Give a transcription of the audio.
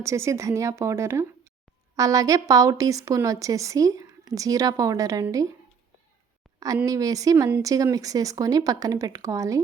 వచ్చేసి ధనియా పౌడరు, అలాగే పావు టీ స్పూన్ వచ్చేసి జీరా పౌడర్ అండి. అన్నీ వేసి మంచిగా మిక్స్ చేసుకొని పక్కన పెట్టుకోవాలి.